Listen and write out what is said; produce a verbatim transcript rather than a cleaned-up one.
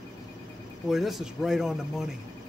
Boy, this is right on the money.